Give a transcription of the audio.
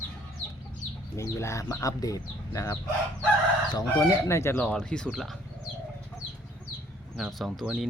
มีเวลามาอัปเดตนะครับ สองตัวเนี้ยน่าจะหล่อที่สุดละ นะครับสองตัวนี้